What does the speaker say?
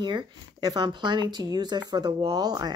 Here, if I'm planning to use it for the wall, I